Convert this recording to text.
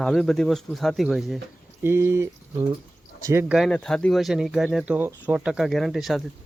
આવી બધી વસ્તુ થતી હોય છે. એ જે ગાયને થતી હોય છે ને એ ગાયને તો 100% ગેરંટી સાથે.